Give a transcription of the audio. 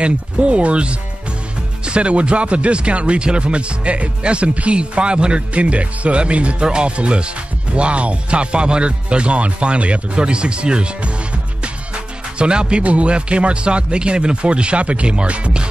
and Poor's said it would drop the discount retailer from its S&P 500 index. So that means that they're off the list. Wow. Top 500, they're gone finally after 36 years. So now people who have Kmart stock, they can't even afford to shop at Kmart.